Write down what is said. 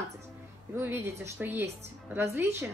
И вы увидите, что есть различия.